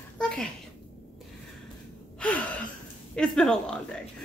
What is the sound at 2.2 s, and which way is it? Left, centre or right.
Gasp, centre.